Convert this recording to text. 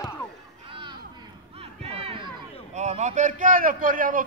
Oh, ma perché non corriamo?